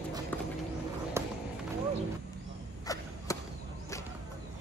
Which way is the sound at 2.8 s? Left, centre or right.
Centre.